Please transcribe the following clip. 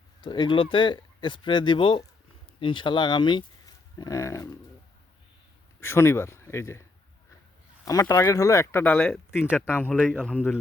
তো এগুলোতে স্প্রে দিব ইনশাল্লাহ আগামী শনিবার। এই যে আমার টার্গেট হলো একটা ডালে 3-4টা আম হলেই আলহামদুলিল্লাহ।